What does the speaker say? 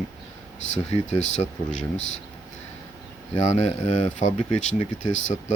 Sıhhi tesisat projemiz. Yani fabrika içindeki tesisatlar.